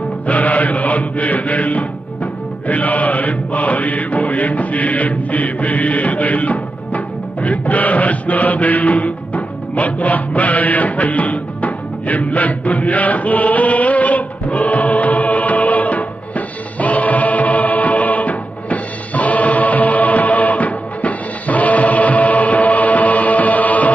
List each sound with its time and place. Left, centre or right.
0.3 s music: left
2.6 s mantra: left
7.4 s chant: left